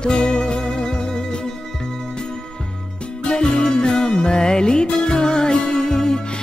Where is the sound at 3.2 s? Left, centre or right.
Left.